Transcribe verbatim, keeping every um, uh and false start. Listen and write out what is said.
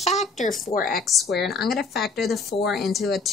Factor four x squared. I'm gonna factor the four into a